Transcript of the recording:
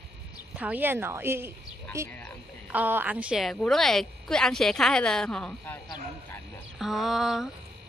讨厌哦，伊哦，红色，牛拢会过红色较彼个吼。较敏感啦。哦。